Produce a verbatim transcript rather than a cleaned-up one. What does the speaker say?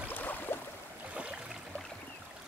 (no speech)